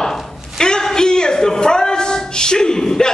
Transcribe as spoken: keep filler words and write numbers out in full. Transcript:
If he is the first shoe that